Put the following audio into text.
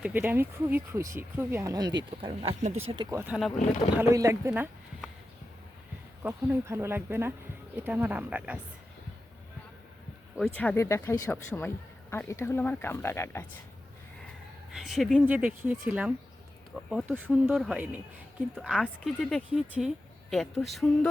পেরে আমি খুবই খুশি, খুবই আনন্দিত, কারণ আপনাদের সাথে কথা না বললে তো ভালোই লাগবে না, কখনোই ভালো লাগবে না। এটা আমার আমড়া গাছ, ওই ছাদে দেখাই সব সময়। আর এটা হলো আমার কামরাঙা গাছ। সেদিন যে দেখিয়েছিলাম অত সুন্দর হয়নি, কিন্তু আজকে যে দেখিয়েছি এত সুন্দর।